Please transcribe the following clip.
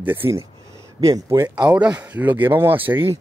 De cine. Bien, pues ahora lo que vamos a seguir.